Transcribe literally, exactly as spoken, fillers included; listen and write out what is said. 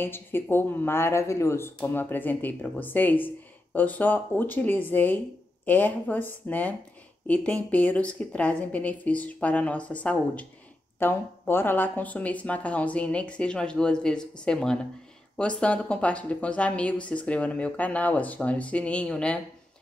Gente, ficou maravilhoso, como eu apresentei para vocês. Eu só utilizei ervas, né, e temperos que trazem benefícios para a nossa saúde. Então, bora lá consumir esse macarrãozinho, nem que seja umas duas vezes por semana. Gostando, compartilhe com os amigos, se inscreva no meu canal, acione o sininho, né?